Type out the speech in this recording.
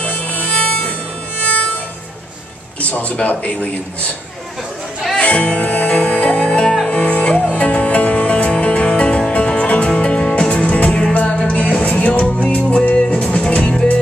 This song's about aliens. He reminded me of the only way to keep it.